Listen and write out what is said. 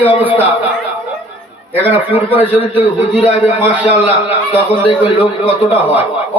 অবস্থা। এখানে ফুরফুরা শরীফ থেকে হুজুর আসবে মাশাআল্লাহ, তখন দেখবে লোক কতটা হয়।